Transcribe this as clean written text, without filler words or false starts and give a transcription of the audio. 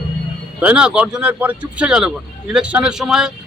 তাই না? গর্জনের পরে চুপসে গেল কেন? ইলেকশনের সময়।